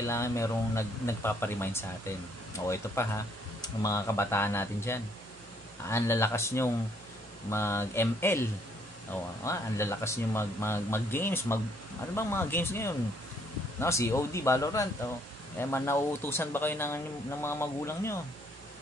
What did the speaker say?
Kailangan merong nagpaparemind sa atin. O, ito pa ha, ang mga kabataan natin dyan. Ang lalakas nyong mag-ML. O, ang lalakas nyo mag-games, ano bang mga games ngayon? No, COD, Valorant. O, eh, man, nauutusan ba kayo ng mga magulang nyo?